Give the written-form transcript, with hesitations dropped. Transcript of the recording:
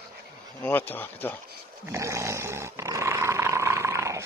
Вот так, да.